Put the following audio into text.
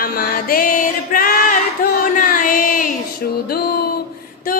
আমাদের প্রার্থনা এই শুধু।